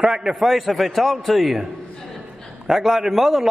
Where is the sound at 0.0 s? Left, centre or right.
Centre.